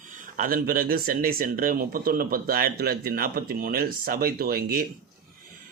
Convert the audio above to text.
அதன் பிறகு சென்னை சென்று 31/10/1943 சபை துவங்கி.